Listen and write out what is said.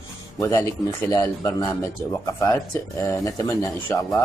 وذلك من خلال برنامج وقفات. نتمنى إن شاء الله.